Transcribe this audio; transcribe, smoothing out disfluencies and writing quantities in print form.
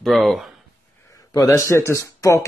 Bro, that shit just fucking.